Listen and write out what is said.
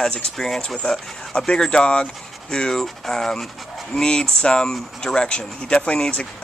Has experience with a bigger dog who needs some direction. He definitely needs a